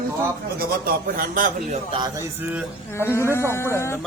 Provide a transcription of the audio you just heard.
เพิ่นก็บ่ตอบ เพิ่นหันมาเพิ่นเหลือบตาใส่ซื่อ อันนี้อยู่ในช่องผู้ใด